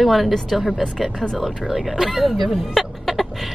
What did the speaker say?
I wanted to steal her biscuit because it looked really good. I could have given you some.